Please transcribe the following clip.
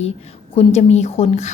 คุณจะมีคน